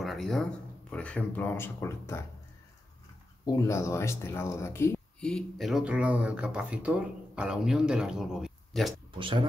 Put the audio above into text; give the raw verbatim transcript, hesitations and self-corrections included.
Polaridad, por ejemplo, vamos a conectar un lado a este lado de aquí y el otro lado del capacitor a la unión de las dos bobinas. Ya está. Pues ahora.